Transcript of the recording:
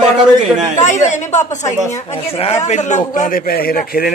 2:30 बजे में बापस आई गेई आं। अग्गें दिक्खेआ, अंदरला लोकां दे पैसे रक्खे दे न।